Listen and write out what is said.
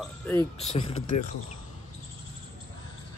एक सेकंड देखो।